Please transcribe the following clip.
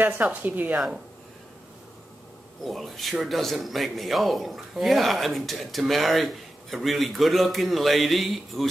Just helps keep you young. Well, it sure doesn't make me old. Yeah, I mean, to marry a really good-looking lady who